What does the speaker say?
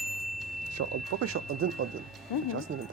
Що, поки що 1-1. Сучасні.